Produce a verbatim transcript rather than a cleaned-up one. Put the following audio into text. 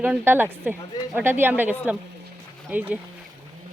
ঘন্টা লাগছে, ওটা দিয়ে আমরা গেছিলাম। এই যে।